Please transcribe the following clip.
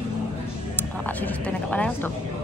I've actually just been and got my nails done.